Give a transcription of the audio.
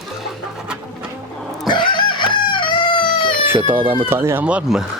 Kötü adamı tanıyan var mı?